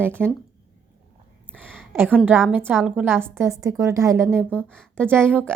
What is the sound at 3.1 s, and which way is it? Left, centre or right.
A woman's voice, right.